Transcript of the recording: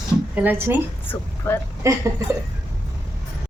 ఎలా వచ్చినాయి? సూపర్.